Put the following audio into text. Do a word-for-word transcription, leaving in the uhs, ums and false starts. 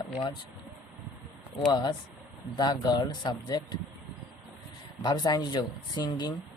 Was was the girl subject, ভার্বের ING যোগ, singing.